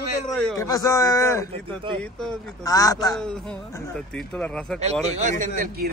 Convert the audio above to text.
¿Qué pasó, bebé? Mi totito, mi totito. Ah, está. Mi totito, la raza corre aquí.